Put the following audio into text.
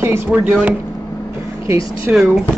Case we're doing, case 2.